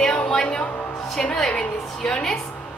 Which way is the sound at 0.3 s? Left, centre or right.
Centre.